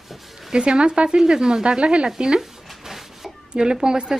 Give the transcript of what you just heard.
Que sea más fácil desmoldar la gelatina, yo le pongo estas.